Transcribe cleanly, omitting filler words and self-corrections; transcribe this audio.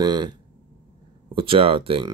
What y'all think?